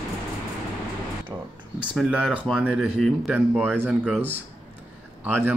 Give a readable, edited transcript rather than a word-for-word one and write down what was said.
बिस्मिल्लाहिर्रहमानिर्रहीम। 10th boys and girls, आज हम।